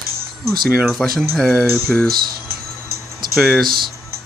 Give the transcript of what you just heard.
Ooh, see me in the reflection? Hey, peace. It's peace.